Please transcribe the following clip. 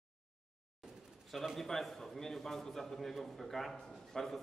Szanowni Państwo, w imieniu Banku Zachodniego WBK bardzo